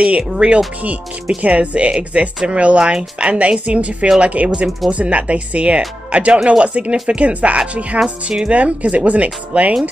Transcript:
The real peak, because it exists in real life, and they seem to feel like it was important that they see it. I don't know what significance that actually has to them because it wasn't explained.